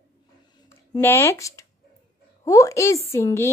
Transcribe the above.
Next, who is singing?